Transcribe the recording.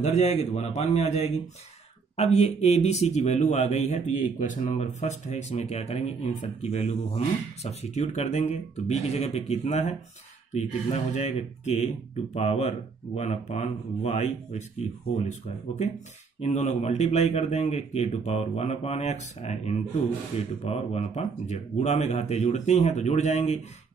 उधर जाएगी तो 1 अपान में आ जाएगी। अब ये A B C की वैल्यू आ गई है, तो ये equation number first है। इसमें क्या करेंगे, इन सब की वैल्यू को हम सब्सटीट्यूट कर देंगे। तो बी की जगह पे कितना है, तो ये कितना हो जाएगा k to power 1 upon y और इसकी whole square. Okay, इन दोनों को मल्टीप्लाई कर देंगे, k to power 1 upon x and into k to power 1 upon z। गुणा में घातें जुड़ती हैं तो जुड़ जाएंगी।